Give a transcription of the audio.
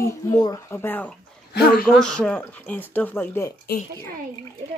More about more ghost shrimp and stuff like that in here.